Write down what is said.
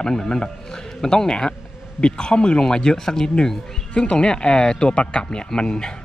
มันเหมือนมันแบบมันต้องเนี่ยฮะบิดข้อมือลงมาเยอะสักนิดหนึ่งซึ่งตรงเนี้ยตัวประกับเนี่ยมัน